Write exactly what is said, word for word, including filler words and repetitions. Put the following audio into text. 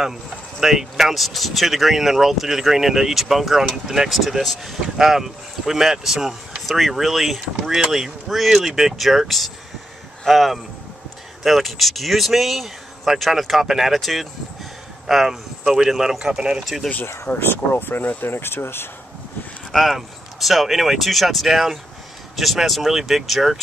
Um, they bounced to the green and then rolled through the green into each bunker on the next to this. Um, we met some three really, really, really big jerks. Um, they're like, excuse me? Like trying to cop an attitude. Um, but we didn't let them cop an attitude. There's a, our squirrel friend right there next to us. Um, so anyway, two shots down. Just met some really big jerks.